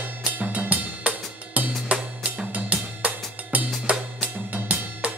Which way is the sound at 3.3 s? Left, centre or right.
Right.